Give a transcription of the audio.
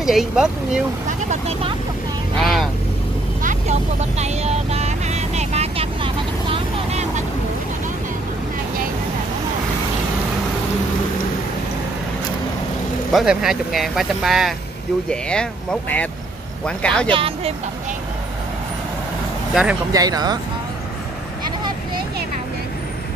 Cái gì bớt bao nhiêu? Là cái bịch này 80 ngàn. À. 80 rồi bịch này là hai này 300 là 380 đó, nó 350 cho nó nè, 2 giây nữa là nó. Bớt thêm 20 ngàn, 330, vui vẻ, mốt đẹp. Quảng cáo giùm. Cho anh thêm cọng dây nữa. Cho thêm cọng dây nữa. Anh hết cái dây màu gì?